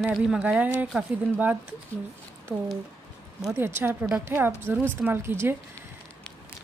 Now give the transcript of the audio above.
अभी मंगाया है काफ़ी दिन बाद, तो बहुत ही अच्छा प्रोडक्ट है, आप ज़रूर इस्तेमाल कीजिए।